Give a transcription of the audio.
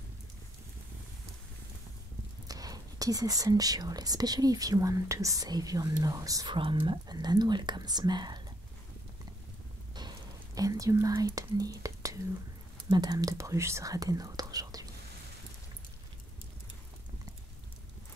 It is essential, especially if you want to save your nose from an unwelcome smell. And you might need to. Madame de Bruges sera des nôtres aujourd'hui.